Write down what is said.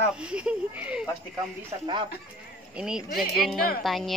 Pasti kamu bisa, Kap. Ini jagung mentahnya.